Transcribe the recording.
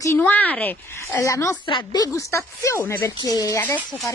Continuare la nostra degustazione, perché adesso faremo.